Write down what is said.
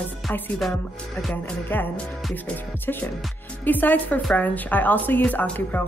I see them again and again through spaced repetition. Besides for French, I also use AnkiPro